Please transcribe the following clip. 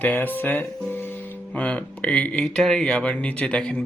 দেয়া আছে। এইটারই আবার নিচে দেখেন।